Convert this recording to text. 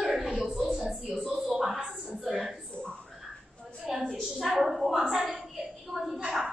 人他有时候诚实，有时候说谎，他是诚实的人还是说谎的人啊？这个你要解释一下。我往下一个问题探讨。